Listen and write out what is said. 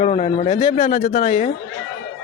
ఉన్నాయన్నమాట. ఎంత చెప్పినా అన్న జతనాయి?